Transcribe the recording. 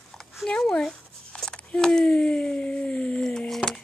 Now what?